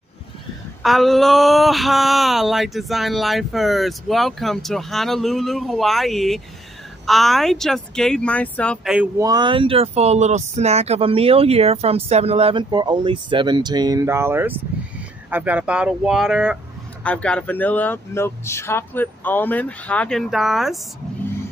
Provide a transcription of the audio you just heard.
Aloha, Light Design Lifers. Welcome to Honolulu, Hawaii. I just gave myself a wonderful little snack of a meal here from 7-Eleven for only $17. I've got a bottle of water. I've got a vanilla milk chocolate almond Haagen-Dazs.